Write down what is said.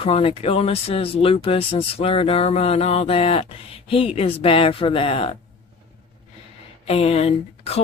Chronic illnesses, lupus and scleroderma and all that. Heat is bad for that. And